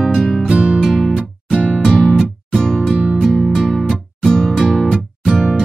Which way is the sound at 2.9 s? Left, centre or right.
Right.